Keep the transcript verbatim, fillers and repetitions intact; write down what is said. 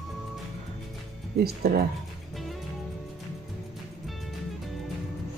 इस तरह।